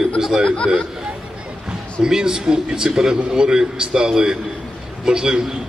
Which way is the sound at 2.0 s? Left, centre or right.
Right.